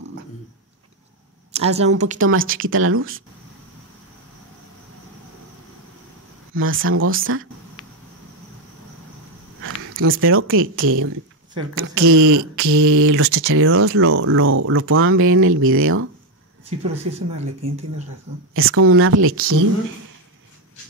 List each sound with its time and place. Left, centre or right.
1.5 s speech: centre
2.1 s speech: right
6.5 s speech: right
9.6 s a sound: right
10.2 s speech: right
16.6 s speech: centre
18.5 s speech: right